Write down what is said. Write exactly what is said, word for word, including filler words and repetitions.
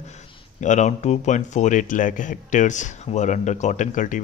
Around two point four eight lakh hectares were under cotton cultivation.